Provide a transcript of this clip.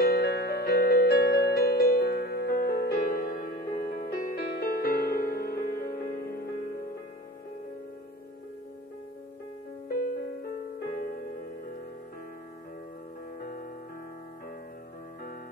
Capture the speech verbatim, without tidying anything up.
(no speech)